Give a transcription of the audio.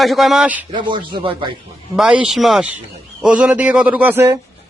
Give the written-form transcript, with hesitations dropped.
বয়স কয় মাস? এটা বয়স আছে ভাই 22 মাস। 22 মাস। ওজনের দিকে কতটুকু আছে?